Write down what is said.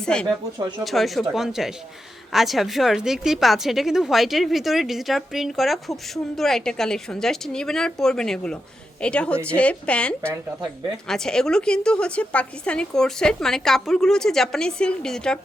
থাকবে আপু 650। 650। আচ্ছা ভিউয়ার্স, দেখতেই পাচ্ছেন এটা কিন্তু হোয়াইটের ভিতরে ডিজিটাল প্রিন্ট করা খুব সুন্দর একটা কালেকশন। জাস্ট নেবেন আর পরবেন এগুলো। এটা হচ্ছে প্যান্ট। প্যান্টটা থাকবে। আচ্ছা, এগুলো কিন্তু হচ্ছে পাকিস্তানি কোর্সেট, মানে কাপড়গুলো হচ্ছে জাপানি সিল্ক ডিজিটাল।